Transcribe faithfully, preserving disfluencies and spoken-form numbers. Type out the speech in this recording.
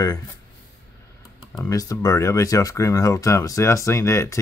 I missed the birdie. I bet y'all screaming the whole time. But see, I seen that.